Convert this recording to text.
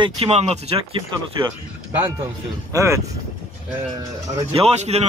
Kim anlatacak, kim tanıtıyor? Ben tanıtıyorum. Evet. Yavaş gidelim.